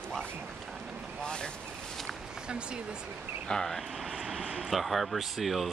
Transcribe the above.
A lot more time in the water. Come see this. All right. The harbor seals.